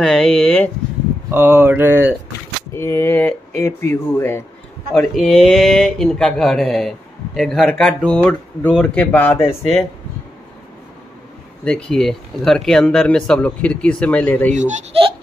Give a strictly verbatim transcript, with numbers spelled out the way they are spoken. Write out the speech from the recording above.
है ये, और ये ये पीहू है, और ये इनका घर है। ये घर का डोर डोर के बाद ऐसे देखिए घर के अंदर में सब लोग, खिड़की से मैं ले रही हूँ।